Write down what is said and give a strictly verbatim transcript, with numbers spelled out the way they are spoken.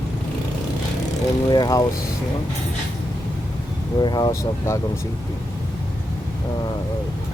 In warehouse, no? Warehouse of Tagum City. Uh,